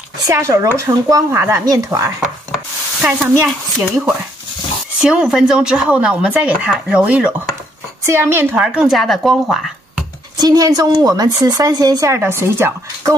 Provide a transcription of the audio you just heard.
下手揉成光滑的面团，盖上面醒一会儿，醒5分钟之后呢，我们再给它揉一揉，这样面团更加的光滑。今天中午我们吃三鲜馅的水饺，跟。